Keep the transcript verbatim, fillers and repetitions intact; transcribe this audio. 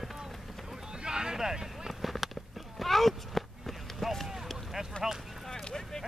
Got it. Bag. Out! Help. Ask for help.